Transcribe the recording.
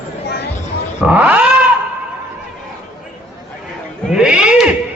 ఆ! ఏయ్!